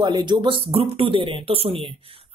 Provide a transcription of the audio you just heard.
वाले जो बस ग्रुप 2 दे रहे हैं, तो सुनिए।